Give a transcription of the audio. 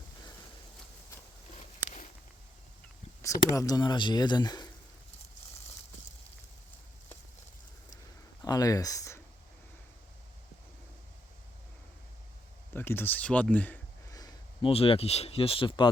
Co prawda na razie jeden, ale jest. Taki dosyć ładny. Może jakiś jeszcze wpadnie.